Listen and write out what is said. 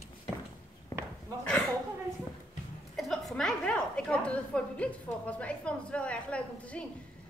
Was het te volgen, Renske? Het was voor mij wel. Ik hoop dat het voor het publiek te volgen was, maar ik vond het wel erg leuk om te zien.